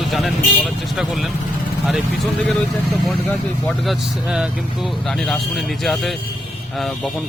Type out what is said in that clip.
জানেন, বলার চেষ্টা করলেন। আর এই পিছন দিকে রয়েছে একটা বট গাছ। এই বট গাছ কিন্তু রানী রাসমণি নিজে হাতে বপন।